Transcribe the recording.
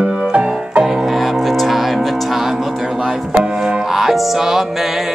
They have the time of their life. I saw a man.